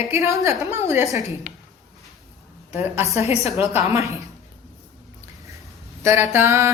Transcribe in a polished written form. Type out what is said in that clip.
की राहून जातं मग उद्यासाठी. तर असं हे सगळं काम आहे. तर आता.